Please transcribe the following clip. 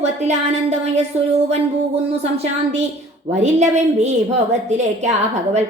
രൂപത്തിലാനന്ദമയ സ്വരൂപൻ പൂകുന്നു സംശാന്തി. വരില്ല വെമ്പി ഭോഗത്തിലേക്കാ ഭഗവത്.